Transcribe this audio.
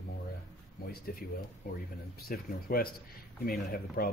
More moist, if you will, or even in the Pacific Northwest, you may not have the problem.